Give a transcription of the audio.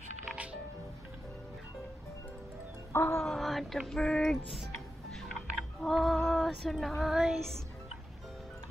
Oh, the birds. Oh, so nice.